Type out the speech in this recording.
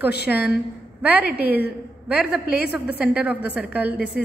Question, where it is, where the place of the center of the circle? This is.